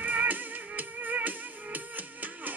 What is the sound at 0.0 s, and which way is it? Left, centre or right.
Music, right.